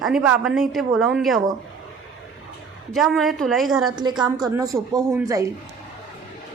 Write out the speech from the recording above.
आणि बाबांना इथे बोलावून घ्यावं, ज्यामुळे तुलाही घरातले काम करणं सोपं होऊन जाईल.